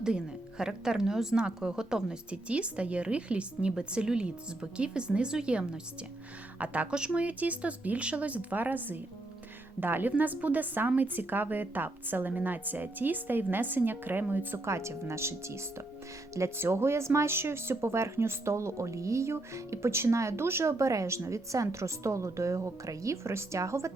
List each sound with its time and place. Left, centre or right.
0.6 s a woman's voice: centre; by 14.6 s right
14.6 s speech: right